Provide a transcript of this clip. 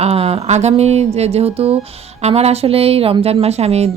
আগামী যেহেতু আমার আসলে এই রমজান মাসে আমি